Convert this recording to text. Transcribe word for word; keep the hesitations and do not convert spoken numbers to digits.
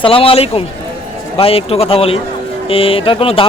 সালামু আলাইকুম ভাই, একটু কথা বলি। এ, এটার কোনো দাম?